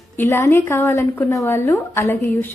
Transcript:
ఇలానే కావాలనుకున్న వాళ్ళు అలాగే యూజ్.